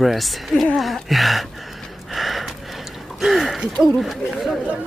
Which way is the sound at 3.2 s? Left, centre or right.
Centre.